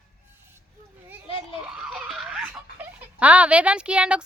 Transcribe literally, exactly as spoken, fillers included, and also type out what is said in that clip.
వేదాంశ్కి ఇవ్వండి.